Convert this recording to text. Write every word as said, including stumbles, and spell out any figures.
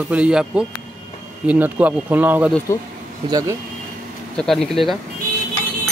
पहले ये आपको ये नट को आपको खोलना होगा दोस्तों, फिर जाके चक्का निकलेगा।